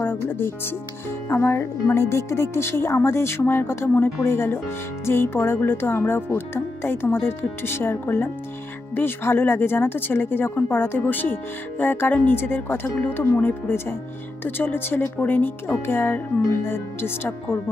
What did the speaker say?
পড়াগুলো দেখছি। আমার মানে দেখতে দেখতে সেই আমাদের সময়ের কথা মনে পড়ে গেল যে এই পড়াগুলো তো আমরাও পড়তাম, তাই তোমাদেরকে একটু শেয়ার করলাম। বেশ ভালো লাগে জানো তো ছেলেকে যখন পড়াতে বসি, কারণ নিজেদের কথাগুলো তো মনে পড়ে যায়। তো চলো ছেলে পড়ে নিক, ওকে আর ডিস্টার্ব করবো।